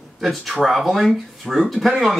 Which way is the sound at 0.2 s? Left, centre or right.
Centre.